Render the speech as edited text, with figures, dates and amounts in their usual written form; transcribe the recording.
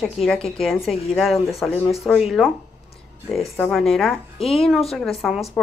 Chaquira que queda enseguida de donde sale nuestro hilo, de esta manera, y nos regresamos por